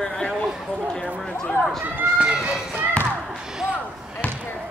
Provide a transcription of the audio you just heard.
I hold the camera and take a picture of just you.